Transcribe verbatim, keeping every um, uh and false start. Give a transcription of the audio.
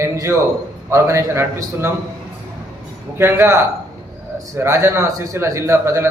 NGO organisation నడిపిస్తున్నాం. ముఖ్యంగా రాజన్న సిరిసిల్ల జిల్లా ప్రజల.